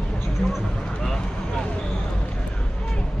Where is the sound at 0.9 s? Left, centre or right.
Centre.